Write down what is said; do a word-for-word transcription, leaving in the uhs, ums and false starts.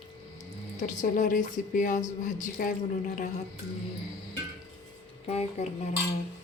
तर चला रेसिपी, आज भाजी काय बनवणार आहात तुम्ही, काय करणार आहात?